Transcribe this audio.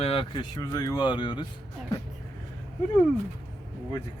Arkadaşımıza yuva arıyoruz. Evet. Babacık.